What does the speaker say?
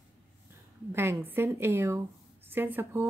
แบ่งเส้นเอว เส้นสะโพ